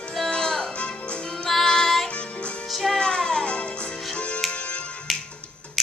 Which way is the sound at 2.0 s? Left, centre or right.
Left.